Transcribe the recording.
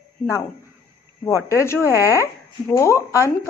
Now water जो है वो।